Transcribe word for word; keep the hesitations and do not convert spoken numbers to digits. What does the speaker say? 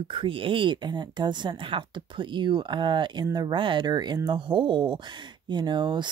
Create, and it doesn't have to put you uh, in the red or in the hole, you know.